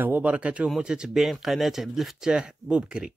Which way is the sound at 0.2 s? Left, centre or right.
Right.